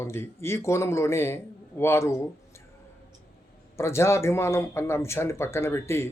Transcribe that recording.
ఉంది. ఈ కోణంలోనే వారు ప్రజాభిమానం అన్న అంశాన్ని పక్కన పెట్టి.